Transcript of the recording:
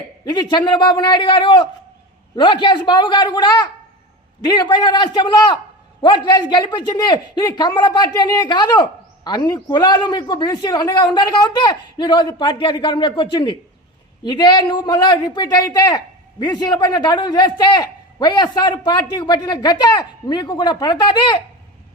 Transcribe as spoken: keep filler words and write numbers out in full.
ఇది చంద్రబాబు నాయుడు గారు, లోకేష్ బాబు గారు కూడా దీనిపైన రాష్ట్రంలో ఓట్లేసి గెలిపించింది. ఇది కమ్మల పార్టీ అని కాదు, అన్ని కులాలు మీకు బీసీలు అండగా ఉండాలి కాబట్టి ఈరోజు పార్టీ అధికారంలోకి వచ్చింది. ఇదే నువ్వు మళ్ళీ రిపీట్ అయితే, బీసీల పైన దాడులు చేస్తే వైఎస్ఆర్ పార్టీకి పట్టిన గతే మీకు కూడా పడుతుంది.